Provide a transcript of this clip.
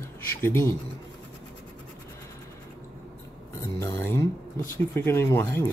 Schedeen. A 9. Let's see if we get any more hangers.